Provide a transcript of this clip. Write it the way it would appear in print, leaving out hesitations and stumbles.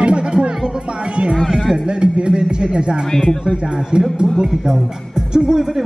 Mời các cụ, cô, các bà sẽ di chuyển lên phía bên trên nhà sàn để cùng xơi trà, xí nước, hút thuốc thịt đầu. Chung vui với.